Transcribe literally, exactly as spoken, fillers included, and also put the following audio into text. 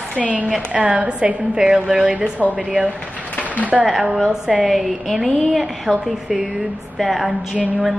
Sing um, Safe and Fair literally this whole video, but I will say any healthy foods that I genuinely